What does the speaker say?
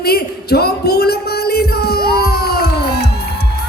นี้ชมพูและมาลีนนท์